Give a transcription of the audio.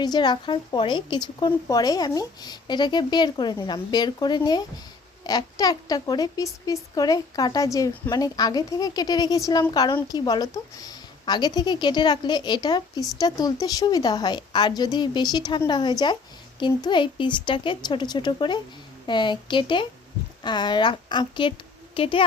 ফ্রিজে রাখার পরে কিছুক্ষণ পরেই আমি এটাকে বের করে নিলাম। বের করে নিয়ে একটা একটা করে পিস পিস করে কাটা, যে মানে আগে থেকে কেটে রেখেছিলাম, কারণ কি বলো তো, আগে থেকে কেটে রাখলে এটা পিসটা তুলতে সুবিধা হয়। আর যদি বেশি ঠান্ডা হয়ে যায় কিন্তু এই পিসটাকে ছোট ছোট করে কেটে কেটে।